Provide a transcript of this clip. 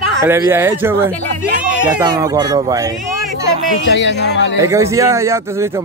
Se le había hecho, pues. Ya estamos gordos, pues. Sí, se me Es que hoy sí ya te subiste un